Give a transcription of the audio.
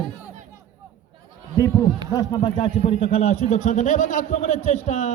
দীপু 10 নম্বর jersey পরিত খেলা, সুযোগ সন্ধান এবং আক্রমণের চেষ্টা।